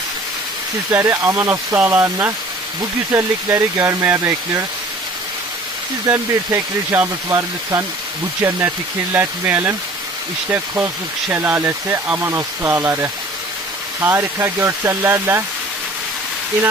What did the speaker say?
Sizleri Amanos Dağları'na, bu güzellikleri görmeye bekliyoruz. Sizden bir tek ricamız var, lütfen bu cenneti kirletmeyelim. İşte Kozluk Şelalesi, Amanos Dağları. Harika görsellerle.